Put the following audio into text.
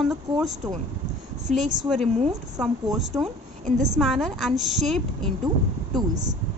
On the core stone. Flakes were removed from core stone in this manner and shaped into tools.